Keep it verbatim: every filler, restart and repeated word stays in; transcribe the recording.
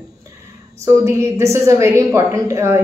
So the this is a very important uh,